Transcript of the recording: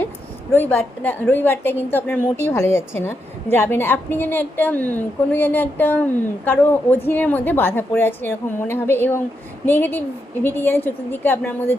রবিবারটা কিন্তু আপনার মোটেই ভালো যাচ্ছে না, যাবে না। আপনি যেন একটা কোনো যেন একটা কারো অধীনের মধ্যে বাধা পড়ে আছেন এরকম মনে হবে এবং নেগেটিভিটি যেন চতুর্দিকে আপনার মধ্যে।